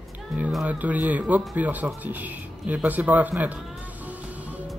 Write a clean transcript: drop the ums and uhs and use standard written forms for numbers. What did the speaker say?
Il est dans l'atelier. Hop, il est ressorti. Il est passé par la fenêtre.